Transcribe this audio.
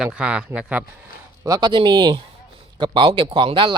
ลังคานะครับ แล้วก็จะมี กระเป๋าเก็บของด้านหลัง